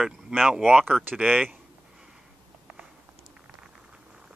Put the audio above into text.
At Mount Walker today.